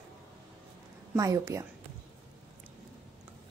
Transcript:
Myopia.